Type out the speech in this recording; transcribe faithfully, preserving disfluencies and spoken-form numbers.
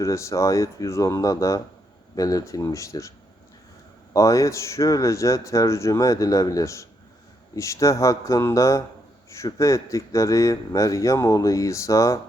Suresi ayet yüz onda da belirtilmiştir. Ayet şöylece tercüme edilebilir. İşte hakkında şüphe ettikleri Meryem oğlu İsa.